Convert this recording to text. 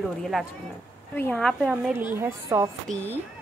हो रही है लाजपत नगर। तो यहाँ पे हमने ली है सॉफ्टी।